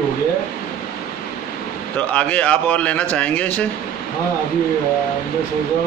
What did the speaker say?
हो गया है। तो आगे आप और लेना चाहेंगे इसे? हाँ, अभी मैं सोच रहा हूँ।